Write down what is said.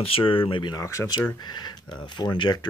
Sensor, maybe an aux sensor, 4 injectors.